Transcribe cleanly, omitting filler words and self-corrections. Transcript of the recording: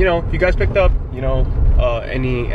You know, if you guys picked up, you know, any